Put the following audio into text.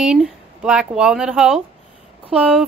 Black walnut hull, clove,